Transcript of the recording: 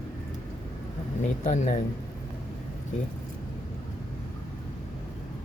อันนี้ต้นหนึ่ง โอเค